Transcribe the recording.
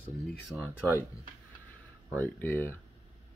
It's a Nissan Titan right there.